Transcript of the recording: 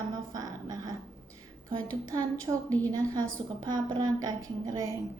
มาฝากนะคะ ขอให้ทุกท่านโชคดีนะคะ สุขภาพร่างกายแข็งแรง